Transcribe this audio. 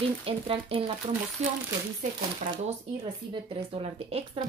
Entran en la promoción que dice compra 2 y recibe $3 de extra.